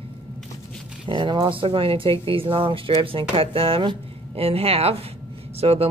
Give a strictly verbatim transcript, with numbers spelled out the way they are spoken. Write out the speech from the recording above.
And I'm also going to take these long strips and cut them in half so the